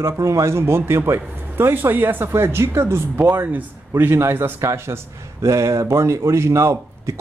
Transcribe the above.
Durar por mais um bom tempo aí. Então é isso aí, essa foi a dica dos bornes originais das caixas, borne original de